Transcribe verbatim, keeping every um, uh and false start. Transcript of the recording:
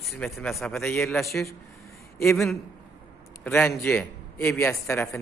üç yüz metr məsafədə yerləşir. Evin rəngi ev yiyəsi tərəfindən.